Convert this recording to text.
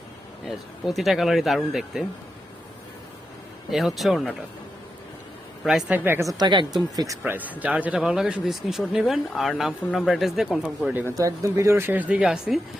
প্রতিটা কালারই দারুণ দেখতে। এ হচ্ছে ওড়নাটা। প্রাইস থাকবে 1000 টাকা, একদম ফিক্সড প্রাইস। যার যেটা ভালো লাগে শুধু স্ক্রিনশট নেবেন আর নাম, phone number, address দিয়ে কনফার্ম করে নেবেন। তো একদম ভিডিওর শেষ দিকে আসি।